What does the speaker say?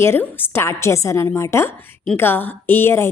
Year start చేశాను అనమాట. ఇంకా ఇయర్.